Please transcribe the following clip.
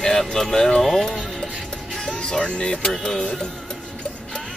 At Lamel. This is our neighborhood.